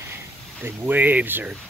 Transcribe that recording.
The waves are